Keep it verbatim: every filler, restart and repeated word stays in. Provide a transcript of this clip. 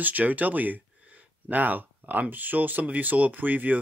Joe W. Now, I'm sure some of you saw a preview.